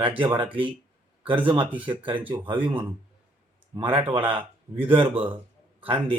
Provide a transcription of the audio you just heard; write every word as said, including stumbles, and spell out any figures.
राज्यभरातली कर्जमाफी शेतकऱ्यांची व्हावी म्हणून मराठवाडा, विदर्भ, खानदेश.